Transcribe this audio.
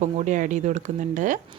ഉപ്പും കൂടി ആഡ് ചെയ്ത് കൊടുക്കുന്നുണ്ട്.